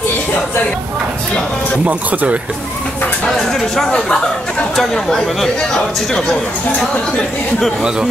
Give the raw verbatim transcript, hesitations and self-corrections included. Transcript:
갑자기. 눈만 커져 왜. 치즈를 싫어하는 사람들 있잖아. 곱창이랑 먹으면은 치즈가 좋아져. 맞아.